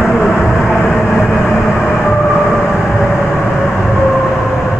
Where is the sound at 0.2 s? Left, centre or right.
Centre.